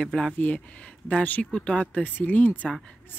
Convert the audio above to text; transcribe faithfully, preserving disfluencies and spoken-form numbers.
Evlavie, dar și cu toată silința.